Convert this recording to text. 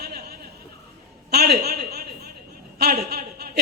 ആട് ആട്.